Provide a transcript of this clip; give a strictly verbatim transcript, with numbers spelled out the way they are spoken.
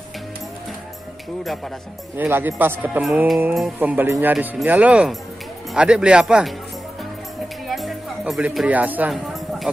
Sudah pada sepi. Ini lagi pas ketemu pembelinya di sini. Halo, adik beli apa? Beli perhiasan, Pak. Oh, beli perhiasan.